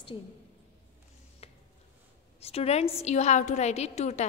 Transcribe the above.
Students, you have to write it two times.